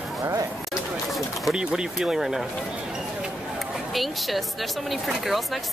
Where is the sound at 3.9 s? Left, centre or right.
Centre.